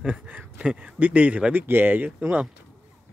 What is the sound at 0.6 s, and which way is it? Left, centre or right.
Speech, centre.